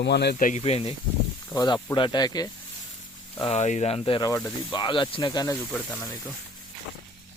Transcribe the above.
అనేది తగ్గిపోయింది. కాకపోతే అప్పుడు అటాకే ఇదంతా ఎర్రబడ్డది. బాగా వచ్చినాకనే చూపెడతాను మీకు.